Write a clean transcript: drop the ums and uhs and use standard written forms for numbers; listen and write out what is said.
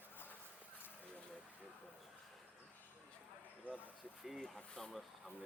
এই আমরা বের করে নিলাম। এবার হচ্ছে এই হাতটা আমরা সামনে।